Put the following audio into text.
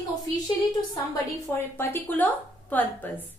Officially to somebody for a particular purpose.